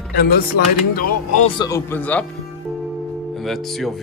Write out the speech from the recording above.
And the sliding door also opens up. And that's your